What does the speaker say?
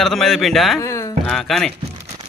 తర్వాత మైదా పిండా? కానీ.